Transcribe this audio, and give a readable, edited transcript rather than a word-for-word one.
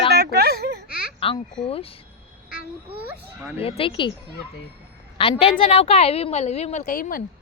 अंकुश. अंकुश. अंकुश. येतंय की. आणि त्यांचं नाव काय? विमल. विमल का इमन?